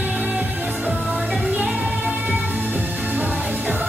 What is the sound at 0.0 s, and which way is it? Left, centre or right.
Music, right.